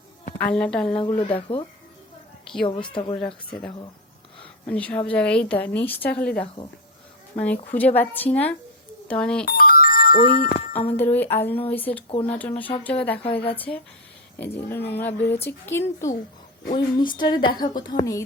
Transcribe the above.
আলনা টালনাগুলো দেখো কি অবস্থা করে রাখছে দেখো, মানে সব জায়গায়। এইটা নিচটা খালি দেখো, মানে খুঁজে পাচ্ছি না। তো মানে ওই আমাদের ওই আলনা ওই সেট কোনা টোনা সব জায়গায় দেখা হয়ে গেছে, এই যেগুলো নোংরা বেরোচ্ছে, কিন্তু ওই নিচটারে দেখা কোথাও নেই।